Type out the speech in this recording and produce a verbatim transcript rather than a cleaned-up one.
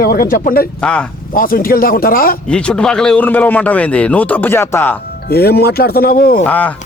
ఎవరికైనా చెప్పండి. ఆ, పాసు ఇంటికి వెళ్ళి దాకుంటారా? ఈ చుట్టుపక్కల ఎవరిని పిలవమంటావేంది? నువ్వు తప్పు చేస్తా. ఏం మాట్లాడుతున్నావు? ఆ.